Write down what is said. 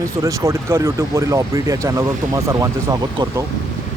मी Suresh Kodithkar, यूट्यूबवरील offbeat या चॅनलवर तुम्हा सर्वांचे स्वागत करतो.